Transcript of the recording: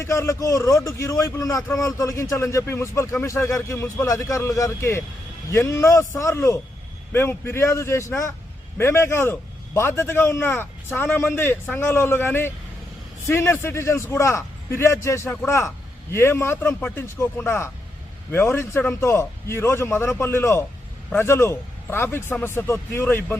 అధికారులకు రోడ్డుకు ఇరువైపులున్న అక్రమాలు తొలగించాలని చెప్పి మున్సిపల్ కమిషనర్ గారికి, మున్సిపల్ అధికారుల గారికి ఎన్నోసార్లు మేము ఫిర్యాదు చేసినా, మేమే కాదు బాధ్యతగా ఉన్న చాలా మంది సంఘాల వాళ్ళు కానీ సీనియర్ సిటిజన్స్ కూడా ఫిర్యాదు చేసినా కూడా ఏమాత్రం పట్టించుకోకుండా వ్యవహరించడంతో ఈరోజు మదనపల్లిలో ప్రజలు ట్రాఫిక్ సమస్యతో తీవ్ర ఇబ్బంది.